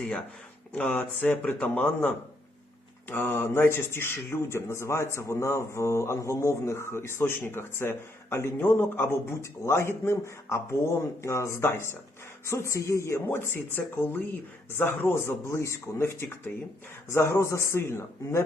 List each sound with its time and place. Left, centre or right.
0.7 s speech: centre; by 18.4 s left